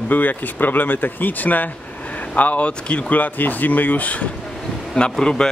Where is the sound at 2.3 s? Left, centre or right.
Left.